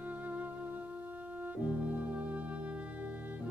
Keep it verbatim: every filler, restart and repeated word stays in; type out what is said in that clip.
(no speech)